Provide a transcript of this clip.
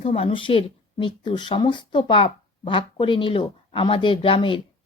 মানুষের মৃত্যুর সমস্ত পাপ ভাগ করে নিল আমাদের গ্রামের।